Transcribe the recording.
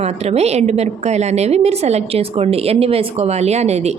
మాత్రమే ఎండుమిరపకాయలు అనేవి మీరు సెలెక్ట్ చేసుకోండి, ఎన్ని వేసుకోవాలి అనేది.